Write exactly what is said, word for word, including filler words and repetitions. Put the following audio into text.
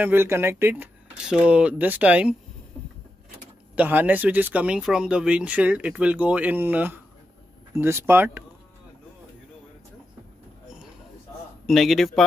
We'll connect it. So this time the harness which is coming from the windshield, it will go in uh, this part, negative part.